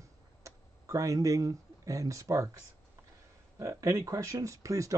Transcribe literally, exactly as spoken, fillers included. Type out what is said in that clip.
Grinding and sparks. Uh, any questions? Please don't.